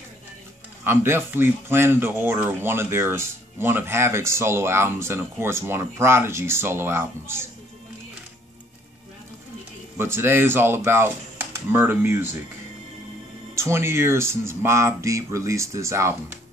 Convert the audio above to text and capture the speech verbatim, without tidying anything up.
I'm definitely planning to order one of their, one of Havoc's solo albums, and of course one of Prodigy's solo albums. But today is all about Murder Muzik. twenty years since Mobb Deep released this album.